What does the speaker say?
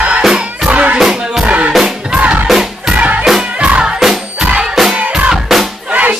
We need to something wrong with you.